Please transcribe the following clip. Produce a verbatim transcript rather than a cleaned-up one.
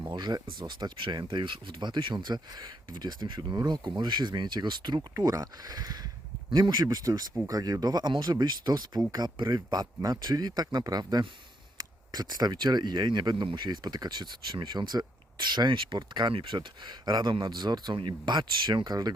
Może zostać przejęte już w dwa tysiące dwudziestym siódmym roku. Może się zmienić jego struktura. Nie musi być to już spółka giełdowa, a może być to spółka prywatna, czyli tak naprawdę przedstawiciele E A nie będą musieli spotykać się co trzy miesiące, trzęść portkami przed Radą Nadzorczą i bać się każdego.